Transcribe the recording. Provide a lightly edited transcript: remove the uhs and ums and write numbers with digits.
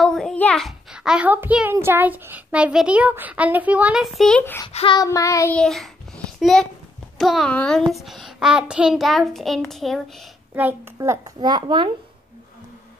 Yeah, I hope you enjoyed my video, and if you want to see how my lip balms turned out into, like, look, that one.